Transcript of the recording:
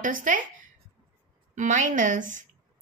Is there? Minus.